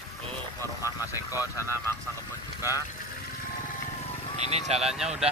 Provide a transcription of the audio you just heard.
Tuh ke rumah Mas Eko sana mangsa kebun juga. Ini jalannya udah